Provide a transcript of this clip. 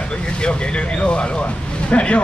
佢叫幾你落啊落啊，你。